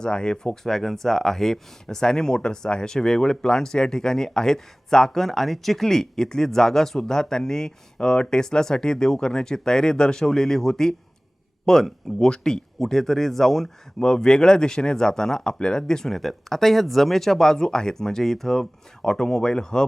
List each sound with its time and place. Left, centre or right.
0.0 s speech: centre
0.6 s speech: centre